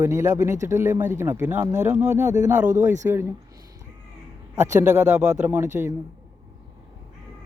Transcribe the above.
ധ്വനിയിൽ അഭിനയിച്ചിട്ടല്ലേ മരിക്കണം. പിന്നെ അന്നേരം എന്ന് പറഞ്ഞാൽ അദ്ദേഹത്തിന് 60 വയസ്സ് കഴിഞ്ഞു. അച്ഛന്റെ കഥാപാത്രമാണ് ചെയ്യുന്നത്.